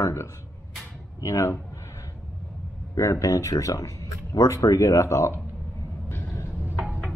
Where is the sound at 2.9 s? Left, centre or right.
Left.